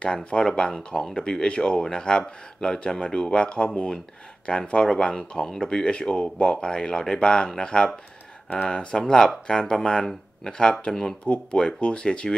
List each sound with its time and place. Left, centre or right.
0.0 s speech: left